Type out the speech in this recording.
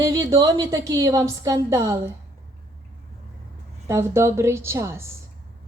Невідомі такі вам скандали. Та в добрий час.